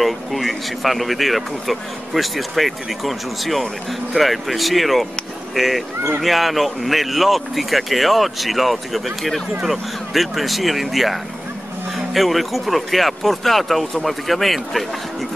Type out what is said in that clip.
In cui si fanno vedere appunto questi aspetti di congiunzione tra il pensiero bruniano nell'ottica che è oggi l'ottica, perché il recupero del pensiero indiano è un recupero che ha portato automaticamente in